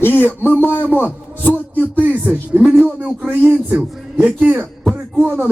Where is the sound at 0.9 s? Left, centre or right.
Left.